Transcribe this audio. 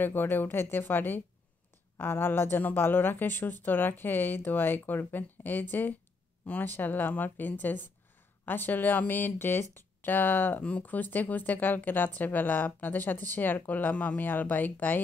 গড়ে উঠাইতে পারি। আর আল্লাহ যেন ভালো রাখে, সুস্থ রাখে, এই দোয়াই করবেন। এই যে মাশাআল্লাহ আমার প্রিন্সেস। আসলে আমি ড্রেসটা খুঁজতে খুঁজতে কালকে রাত্রেবেলা আপনাদের সাথে শেয়ার করলাম, আমি আলবাইক।